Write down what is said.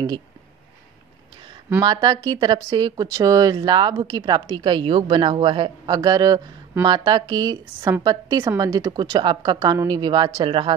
माता की तरफ से कुछ लाभ की प्राप्ति का योग बना हुआ है। अगर माता की संपत्ति संबंधित कुछ आपका कानूनी विवाद चल रहा।